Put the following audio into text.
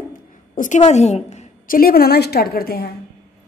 उसके बाद हींग। चलिए बनाना स्टार्ट करते हैं।